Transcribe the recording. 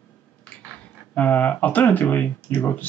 Alternatively, you go to